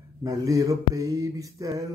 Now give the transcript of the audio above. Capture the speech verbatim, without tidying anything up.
My little baby Stella.